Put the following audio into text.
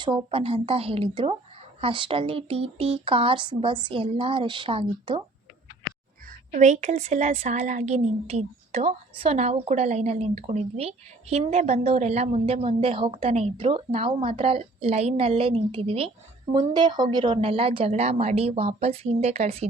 Open ಅಂತ ಹೇಳಿದರು. ಅಷ್ಟರಲ್ಲಿ TT, cars, bus ಎಲ್ಲ ರಶ್ ಆಗಿತ್ತು. ವೆಹಿಕಲ್ಸ್ ಎಲ್ಲ ಸಾಲಾಗಿ ನಿಂತಿತ್ತು. ಸೊ ನಾವು ಕೂಡ ಲೈನಲ್ಲಿ ನಿಂತ್ಕೊಂಡಿದ್ವಿ. ಹಿಂದೆ ಬಂದವರೆಲ್ಲ ಮುಂದೆ ಮುಂದೆ ಹೋಗ್ತಾನೆ ಇದ್ದರು. ನಾವು ಮಾತ್ರ ಲೈನಲ್ಲೇ ನಿಂತಿದ್ವಿ. ಮುಂದೆ ಹೋಗಿರೋರ್ನೆಲ್ಲ ಜಗಳ ಮಾಡಿ ವಾಪಸ್ ಹಿಂದೆ ಕಳಿಸಿದ್ವಿ.